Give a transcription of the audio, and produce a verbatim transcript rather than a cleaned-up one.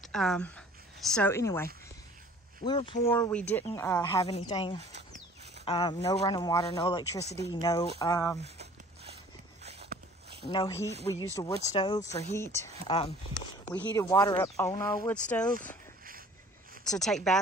Um, so anyway, we were poor. We didn't uh, have anything. Um, no running water, no electricity, no, um, no heat. We used a wood stove for heat. Um, we heated water up on our wood stove to take baths.